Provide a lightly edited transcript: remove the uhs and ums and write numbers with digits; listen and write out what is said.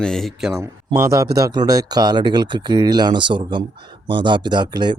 സ്നേഹിക്കണം. മാതാപിതാക്കളുടെ കാലടികൾക്ക് കീഴിലാണ് സ്വർഗം. മാതാപിതാക്കളെ.